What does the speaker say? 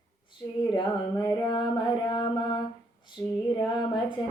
Sreerama Rama Rama Sri Ramachandra.